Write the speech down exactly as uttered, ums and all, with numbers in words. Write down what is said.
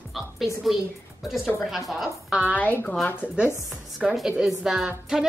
Basically just over half off. I got this skirt. It is the tennis.